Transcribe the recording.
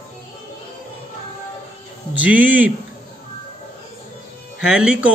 Jeep, helicopter.